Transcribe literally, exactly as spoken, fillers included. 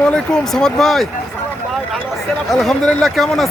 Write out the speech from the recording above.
আলাইকুম সামাদ ভাই। আলহামদুলিল্লাহ, কেমন?